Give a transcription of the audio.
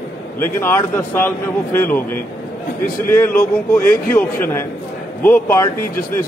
लेकिन 8-10 साल में वो फेल हो गई। इसलिए लोगों को एक ही ऑप्शन है, वो पार्टी जिसने।